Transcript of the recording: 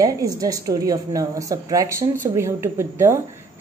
Here is the story of subtraction. So we have to put the